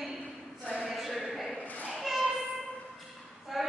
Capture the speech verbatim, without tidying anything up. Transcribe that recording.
So I made sure to pay. Angus! So I